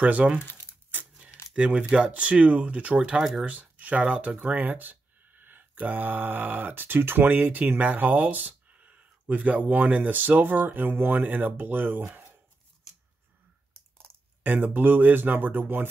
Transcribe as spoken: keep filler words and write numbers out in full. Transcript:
Prism. Then we've got two Detroit Tigers. Shout out to Grant. Got two twenty eighteen Matt Halls. We've got one in the silver and one in a blue. And the blue is numbered to one.